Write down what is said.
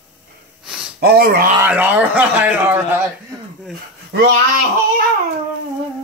All right, all right, all right.